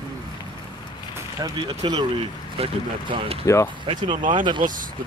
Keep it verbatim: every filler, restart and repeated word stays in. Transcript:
Heavy artillery back in that time. Yeah. eighteen oh nine, that was the